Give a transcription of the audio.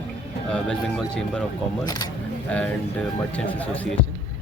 West Bengal Chamber of Commerce and Merchants Association.